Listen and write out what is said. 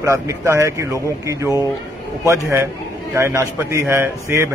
प्राथमिकता है कि लोगों की जो उपज है, चाहे नाशपाती है, सेब।